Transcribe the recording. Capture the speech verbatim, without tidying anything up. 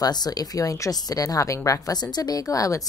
So if you're interested in having breakfast in Tobago, I would